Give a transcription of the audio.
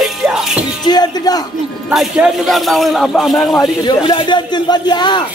பிச்சை எடுத்துட்டான். நான் கேட்டுதான் இருந்தேன் அவனுக்கு அப்பா மேகமா அடிக்கிறது. எவ்வளவு அடி அடிச்சுன்னு பாத்தியா?